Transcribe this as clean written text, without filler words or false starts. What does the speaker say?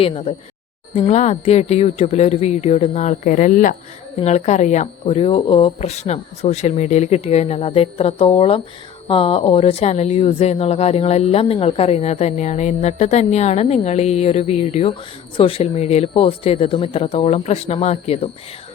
ചെയ്യുന്നത്. നിങ്ങൾ ആദ്യമായിട്ട് യൂട്യൂബിൽ ഒരു വീഡിയോ ഇടുന്ന ആൾക്കാരല്ല. നിങ്ങൾക്കറിയാം, ഒരു പ്രശ്നം സോഷ്യൽ മീഡിയയിൽ കിട്ടിക്കഴിഞ്ഞാൽ അത് എത്രത്തോളം ഓരോ ചാനൽ യൂസ് ചെയ്യുന്നുള്ള കാര്യങ്ങളെല്ലാം നിങ്ങൾക്കറിയുന്നത് തന്നെയാണ്. എന്നിട്ട് തന്നെയാണ് നിങ്ങൾ ഈ ഒരു വീഡിയോ സോഷ്യൽ മീഡിയയിൽ പോസ്റ്റ് ചെയ്തതും ഇത്രത്തോളം പ്രശ്നമാക്കിയതും.